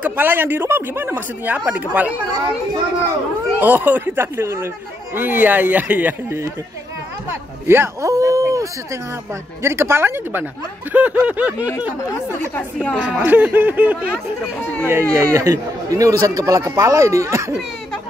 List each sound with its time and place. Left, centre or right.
0.0 s speech: right
3.6 s speech: right
7.2 s speech: right
8.1 s speech: right
9.6 s speech: right
12.9 s speech: right
14.9 s speech: right
15.4 s speech: right